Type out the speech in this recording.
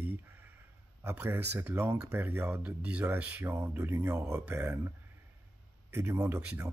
Après cette longue période d'isolation de l'Union européenne et du monde occidental.